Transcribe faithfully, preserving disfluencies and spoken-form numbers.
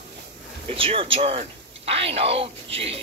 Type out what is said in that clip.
It's your turn. I know. Gee.